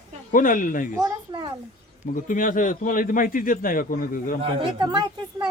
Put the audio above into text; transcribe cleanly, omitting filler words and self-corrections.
कोण आलेलं नाही? कोणच नाही आलं. मग तुम्ही असं तुम्हाला इथे माहितीच देत नाही का कोण ग्रामपंचायत? इथं माहितीच नाही.